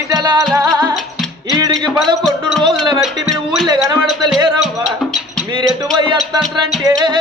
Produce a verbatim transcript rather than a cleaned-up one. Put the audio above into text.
బిడ్డలాలా, ఈడికి పదకొండు రోజుల బట్టి మీరు ఊళ్ళో కనబడతలేరవ్వా. మీరెటు పోయి వస్తారంటే.